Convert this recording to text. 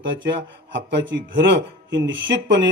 स्वतःच्या हक्काची घरं ही निश्चितपणे.